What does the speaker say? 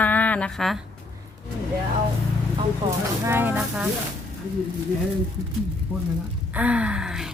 นะคะ เดี๋ยวเอาของมาให้นะคะ อยู่ดีให้ทุกคนนะ อ่า